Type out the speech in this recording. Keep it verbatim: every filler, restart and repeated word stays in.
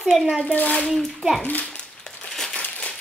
Sen när det var liten.